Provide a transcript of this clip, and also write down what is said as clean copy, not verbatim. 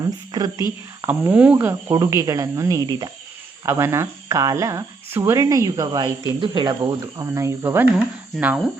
ಸಂಸ್ಕೃತಿ ಅಮೋಘ ಕೊಡುಗೆಗಳನ್ನು ನೀಡಿದ. ಅವನ ಕಾಲ ಸುವರ್ಣಯುಗವಾಯಿತೆಂದು ಹೇಳಬಹುದು. ಅವನ ಯುಗವನ್ನು ನಾವು.